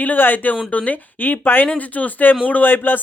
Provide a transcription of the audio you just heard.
వీలుగా అయితే ఉంటుంది. ఈ పైనుంచి చూస్తే మూడు వైపులా.